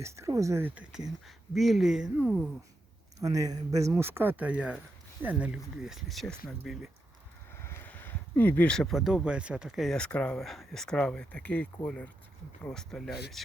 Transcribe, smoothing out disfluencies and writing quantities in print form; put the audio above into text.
Розові такі, білі, ну, вони без муската, я не люблю, якщо чесно, білі. Мені більше подобається таке яскраве, яскравий такий колір, просто лялечка.